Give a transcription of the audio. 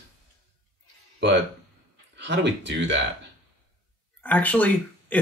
But how do we do that? Actually,